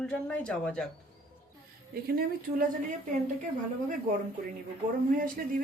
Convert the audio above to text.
রান্নায় যাওয়া যাক। এখানে আমি চুলা জ্বালিয়ে প্যানটাকে ভালোভাবে গরম করে নিব। গরম হয়ে আসলে দিবে।